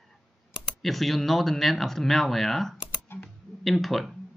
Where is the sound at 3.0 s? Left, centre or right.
Left.